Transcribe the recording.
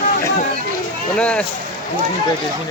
Mane.